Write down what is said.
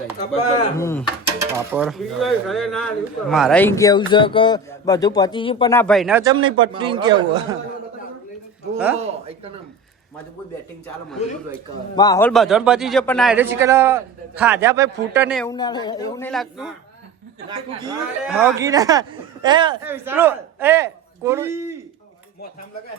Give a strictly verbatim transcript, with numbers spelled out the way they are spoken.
હમ પાપડ. મારા એમ કેવું છે કે બધું પતી ગયું, પણ આ ભાઈને ચમ નહીં પતતું એમ કેવું? હા? મજબૂત બેટિંગ ચાલે, મજબૂત હોય. માહોલ બધો પતી ગયો, પણ આ એને શીખર ખાધા ભાઈ ફૂટે ને એવું ના એવું નહીં લાગતું. હા, ઘી ના એ પેલું એ કોરું.